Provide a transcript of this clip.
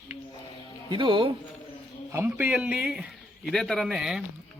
ಇದು ಹಂಪಿಯಲ್ಲಿ ಇದೇ ಥರನೇ.